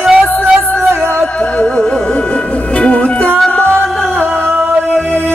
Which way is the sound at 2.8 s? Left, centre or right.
Left.